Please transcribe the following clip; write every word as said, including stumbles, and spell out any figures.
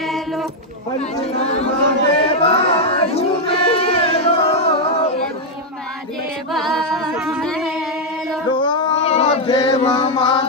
देवमा।